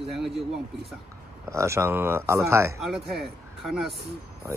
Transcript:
然后就往北上。上阿勒泰。阿勒泰、喀纳斯。